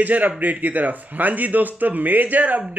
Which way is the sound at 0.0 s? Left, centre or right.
Right.